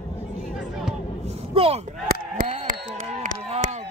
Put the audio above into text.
Gol! Bravo!